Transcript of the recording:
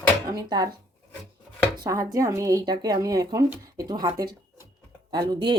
আমি তার সাহায্যে আমি এইটাকে আমি এখন একটু হাতের তালু দিয়ে।